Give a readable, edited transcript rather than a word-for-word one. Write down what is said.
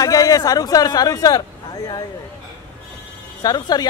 आगे आइए Shahrukh sir, Shahrukh sir, Shahrukh sir.